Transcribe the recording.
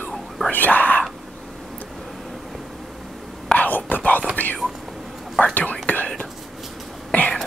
Or Shy. I hope the both of you are doing good and.